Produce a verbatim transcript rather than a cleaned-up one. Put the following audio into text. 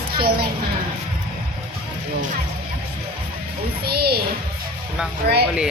Chilling. Ha. Usi. Memang boleh.